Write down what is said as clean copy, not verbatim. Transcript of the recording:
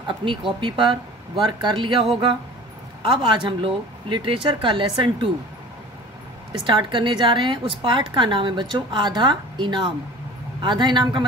अपनी कॉपी पर वर्क कर लिया होगा। अब आज हम लोग लिटरेचर का लेसन 2 स्टार्ट करने जा रहे हैं। उस पाठ का नाम है बच्चों आधा इनाम। आधा इनाम का।